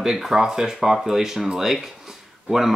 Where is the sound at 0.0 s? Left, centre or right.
Centre.